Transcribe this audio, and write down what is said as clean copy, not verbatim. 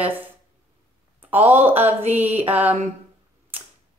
All of the